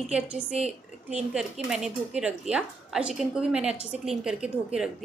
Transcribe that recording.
के अच्छे से क्लीन करके मैंने धो के रख दिया और चिकन को भी मैंने अच्छे से क्लीन करके धो के रख दिया।